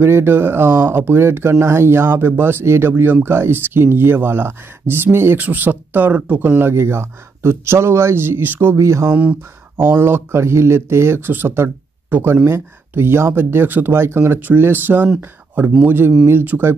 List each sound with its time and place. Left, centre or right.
0.0 s speech: right
6.6 s speech: right
8.7 s speech: right
9.1 s speech: centre
9.8 s speech: right